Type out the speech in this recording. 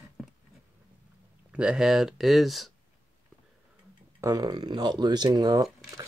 The head is, and I'm not losing that.